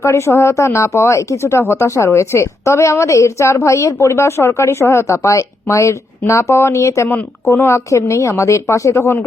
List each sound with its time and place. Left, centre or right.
0.0 s speech: left